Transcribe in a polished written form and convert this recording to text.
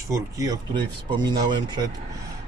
Czwórki, o której wspominałem przed